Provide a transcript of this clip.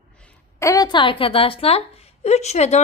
Evet arkadaşlar, 3 ve 4.